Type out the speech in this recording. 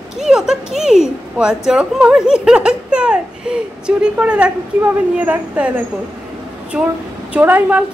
কি ওটা কি? ও আচ্ছা, ওরকমভাবে নিয়ে রাখতে হয়, চুরি করে দেখো কিভাবে নিয়ে রাখতে হয়। দেখো চোরাই মাল।